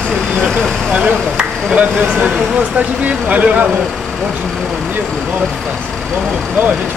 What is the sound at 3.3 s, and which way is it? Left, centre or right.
Speech, right.